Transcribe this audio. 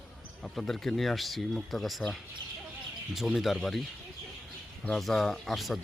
আপনাদেরকে নিয়ে আসছি মুক্তাগাছা জমিদার বাড়ি, রাজা আশ্চর্য।